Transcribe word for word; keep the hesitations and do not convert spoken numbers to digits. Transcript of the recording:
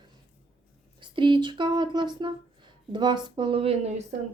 Стрічка атласна два з половиною сантиметри.